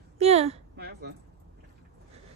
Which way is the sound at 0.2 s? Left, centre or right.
Centre.